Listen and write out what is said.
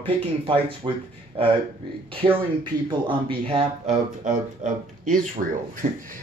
Picking fights with killing people on behalf of Israel.